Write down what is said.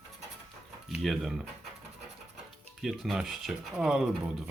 1,15 albo